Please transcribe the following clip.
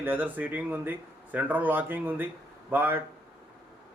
Leather seating ఉంది, central locking ఉంది. But.